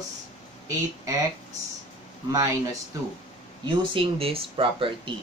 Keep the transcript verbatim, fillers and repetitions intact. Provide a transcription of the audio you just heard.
eight x minus two using this property.